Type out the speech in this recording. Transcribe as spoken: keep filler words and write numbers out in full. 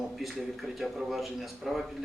Після відкриття провадження справа підлягає.